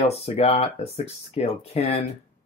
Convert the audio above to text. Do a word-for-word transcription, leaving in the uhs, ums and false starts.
Sagat, a six scale Ken.